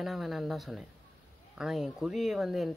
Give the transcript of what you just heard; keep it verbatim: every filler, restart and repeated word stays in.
வேணாம் வேணான்னு தான் சொன்னேன். ஆனால் என் குருவியை வந்து.